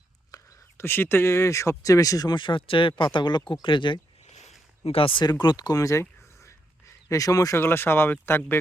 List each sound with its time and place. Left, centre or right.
0.3 s whispering: left
0.8 s speech: left
2.3 s speech: left
5.7 s a sound: left
7.1 s speech: left
7.5 s speech: left